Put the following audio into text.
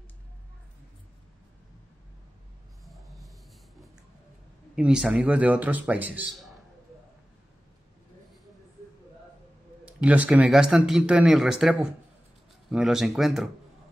Y mis amigos de otros países. Y los que me gastan tinto en el Restrepo, me los encuentro.